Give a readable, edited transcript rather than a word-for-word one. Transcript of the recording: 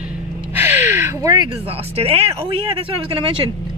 We're exhausted. And oh yeah, that's what I was gonna mention.